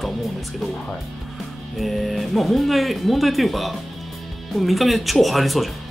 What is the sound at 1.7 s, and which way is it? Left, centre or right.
Speech, centre.